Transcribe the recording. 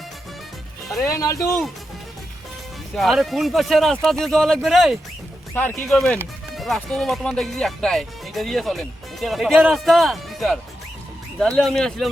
আরে নালটু, আরে কোন পাশে রাস্তা দিয়ে যাওয়া লাগবে রে? স্যার কি করবেন, রাস্তা তো বর্তমান দেখছি একটাই, এটা দিয়ে চলেন। এটা রাস্তা? জি স্যার। জানলে আমি আসলাম।